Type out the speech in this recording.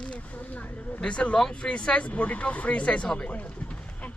ড্রেসের long free size, বডিটাও free size হবে।